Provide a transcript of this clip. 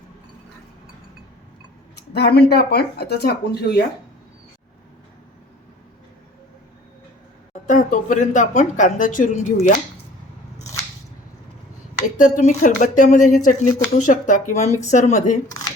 10 मिनटं आपण आता झाकून ठेवूया. आता तोपर्यंत आपण कांदा चिरून घेऊया. एकतर तुम्ही खलबत्त्यामध्ये ही चटणी कुटू शकता किंवा मिक्सरमध्ये.